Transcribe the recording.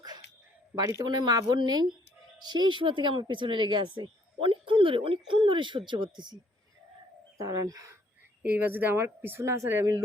বাড়িতে মনে হয় মা বোন নেই, সেই সময় থেকে আমার পেছনে লেগে আছে। অনেকক্ষণ ধরে সহ্য করতেছি। দাঁড়ান, এইবার যদি আমার পিছু না ছাড়ে আমি।